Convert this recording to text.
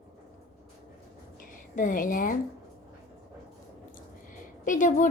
Böyle. Bir de burada.